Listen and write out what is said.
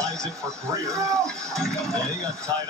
It for Greer. And he got tied.